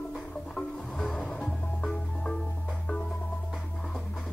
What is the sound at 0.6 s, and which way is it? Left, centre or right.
Music, centre.